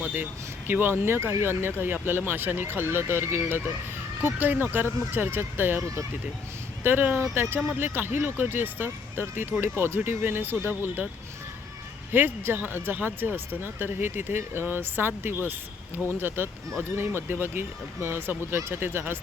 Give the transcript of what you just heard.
मध्ये किंवा अन्य काही आपल्याला माशांनी खाल्लं तर, गिळलं तर, खूप काही नकारात्मक चर्चा तयार होतात तिथे. तर त्याच्यामधले काही लोकं जे असतात, तर ती थोडे पॉझिटिव्ह वेने सुद्धा बोलतात. हे जहाज जे असतं ना, तर हे तिथे 7 दिवस होऊन जातात. अजूनही मध्यभागी समुद्राच्या ते जहाज.